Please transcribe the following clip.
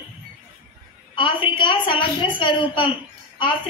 Africa సమగ్ర స్వరూపం.